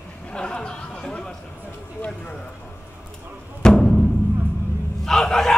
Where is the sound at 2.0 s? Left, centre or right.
Centre.